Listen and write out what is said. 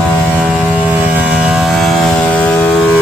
(no speech)